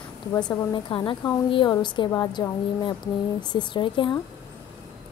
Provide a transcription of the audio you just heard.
तो बस अब मैं खाना खाऊंगी और उसके बाद जाऊंगी मैं अपनी सिस्टर के यहाँ।